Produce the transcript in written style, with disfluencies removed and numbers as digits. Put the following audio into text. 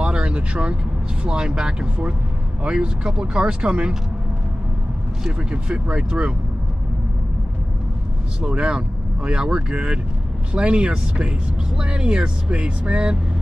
Water in the trunk. It's flying back and forth. Oh, here's a couple of cars coming. Let's see if we can fit right through. Slow down. Oh yeah, we're good. Plenty of space. Plenty of space, man.